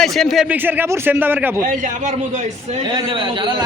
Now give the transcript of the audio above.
Same ফেব্রিক্সের কাপড়, same দামের কাপড়। এই যে আবার মধু আসছে। এই যে ভাই, যারা।